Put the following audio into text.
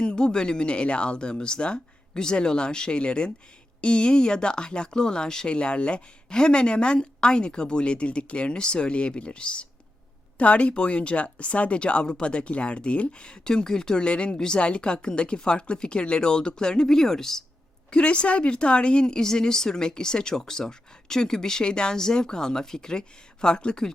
Bu bölümünü ele aldığımızda güzel olan şeylerin iyi ya da ahlaklı olan şeylerle hemen hemen aynı kabul edildiklerini söyleyebiliriz. Tarih boyunca sadece Avrupa'dakiler değil, tüm kültürlerin güzellik hakkındaki farklı fikirleri olduklarını biliyoruz. Küresel bir tarihin izini sürmek ise çok zor. Çünkü bir şeyden zevk alma fikri farklı